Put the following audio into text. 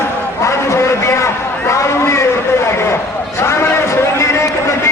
500 روپیہ کالو دی ریڈ تے لگ گیا۔ سامنے سونی نے کبڈی۔